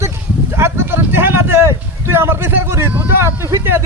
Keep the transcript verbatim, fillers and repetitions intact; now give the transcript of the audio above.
আজকে তোর চেহারা দে, তুই আমার বিচার করিস, বুঝছ? তুই ফিটে।